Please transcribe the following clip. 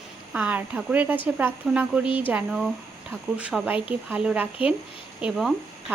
আর ঠাকুরের কাছে প্রার্থনা করি যেন ঠাকুর সবাইকে ভালো রাখেন এবং।